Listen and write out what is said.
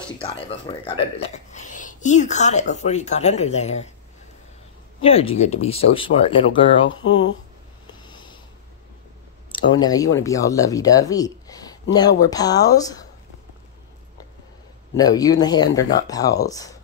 She got it before it got under there. You caught it before you got under there. How'd you get to be so smart, little girl? Hmm? Oh, now you want to be all lovey-dovey. Now we're pals? No, you and the hand are not pals.